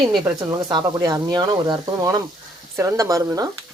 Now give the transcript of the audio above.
இன்மை பிரச்சனை உள்ளவங்க சாப்பிடக்கூடிய அருமையான ஒரு அற்புதமான சிறந்த மருந்துனா.